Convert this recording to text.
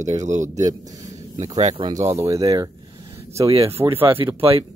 There's a little dip, and the crack runs all the way there. So yeah, 45 feet of pipe.